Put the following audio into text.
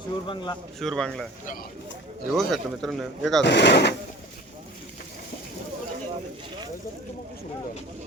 शूर बंगला. शूर बांगला. हे बघू शकता मित्रांनो, 1000.